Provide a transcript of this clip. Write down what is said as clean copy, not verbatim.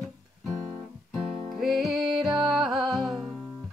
Great up.